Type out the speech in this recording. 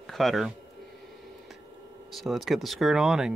cutter. So let's get the skirt on and